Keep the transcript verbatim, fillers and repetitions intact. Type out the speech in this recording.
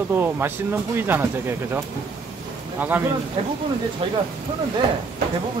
도 맛있는 부위잖아, 저게, 그죠? 아가미. 이거는 대부분은 이제 저희가 쓰는데 대부분.